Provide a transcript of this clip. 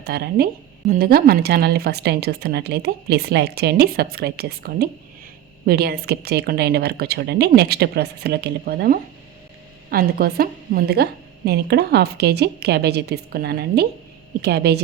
తారండి. ముందుగా మన ఛానల్ని ఫస్ట్ టైం చూస్తున్నట్లయితే ప్లీజ్ లైక్ చేయండి, సబ్స్క్రైబ్ చేసుకోండి. వీడియోని స్కిప్ చేయకుండా ఎండ్ వరకు చూడండి. నెక్స్ట్ ప్రాసెస్లోకి వెళ్ళిపోదాము. అందుకోసం ముందుగా నేను ఇక్కడ half KG cabbage తీసుకున్నానండి. ఈ క్యాబేజీ.